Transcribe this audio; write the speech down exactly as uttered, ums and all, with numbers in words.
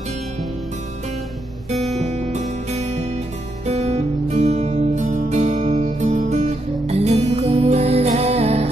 Alam kong wala.